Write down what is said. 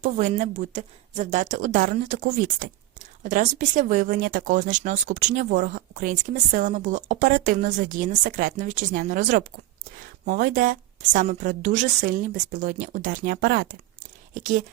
Повинне бути завдати удару на таку відстань. Одразу після виявлення такого значного скупчення ворога українськими силами було оперативно задіяно секретну вітчизняну розробку. Мова йде саме про дуже сильні безпілотні ударні апарати, які